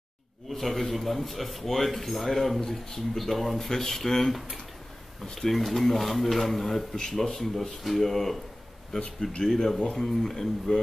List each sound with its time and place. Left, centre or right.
0.6 s speech: centre
3.2 s speech: centre
3.5 s speech: centre
8.9 s speech: centre